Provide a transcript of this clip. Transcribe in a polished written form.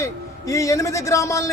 ఈ 8 గ్రామాలని.